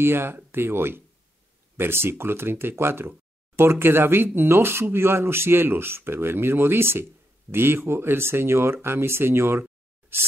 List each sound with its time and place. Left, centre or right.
0.0 s speech: right